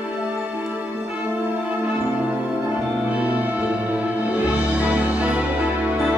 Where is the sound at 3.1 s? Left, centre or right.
Right.